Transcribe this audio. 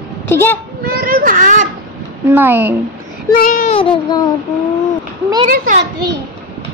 ठीक है? मेरे साथ। नहीं। नहीं, मेरे साथ भी।